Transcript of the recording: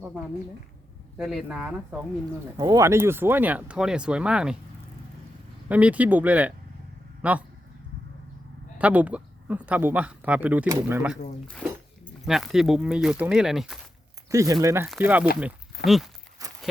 ประมาณนี้เลยแต่เลทหนานะ2 มิลนั่นแหละ โอ้อันนี้อยู่สวยเนี่ยท่อเนี่ยสวยมากนี่ ไม่มีที่บุบเลยแหละ เนาะถ้าบุบอ่ะพาไปดูที่บุบหน่อยมา เนี่ยที่บุบมีอยู่ตรงนี้แหละนี่ ที่เห็นเลยนะที่ว่าบุบนี่นี่